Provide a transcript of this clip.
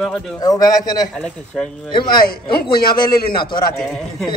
O bɛɛ ka kɛnɛ. Ala ka siya ɲuman. E m'a ye, n kun ɲɛ bɛ le natɔ la ten.